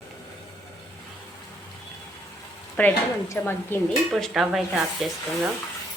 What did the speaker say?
ఇప్పుడైతే మంచిగా మగ్గింది. ఇప్పుడు స్టవ్ అయితే ఆఫ్ చేసుకుందాం.